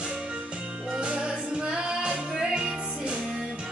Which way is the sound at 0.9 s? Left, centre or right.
Right.